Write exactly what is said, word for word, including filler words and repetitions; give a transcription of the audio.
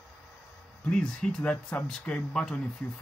Please hit that subscribe button if you.